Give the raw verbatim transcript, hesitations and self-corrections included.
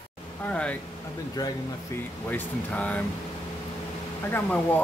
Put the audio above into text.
All right, I've been dragging my feet, wasting time. I got my wall.